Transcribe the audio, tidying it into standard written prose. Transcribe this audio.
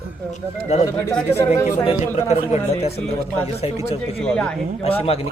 दादा, PDC बँकेमध्ये जे प्रकरण घडलं त्या संदर्भात SIT चौकशी व्हावी अशी मागणी.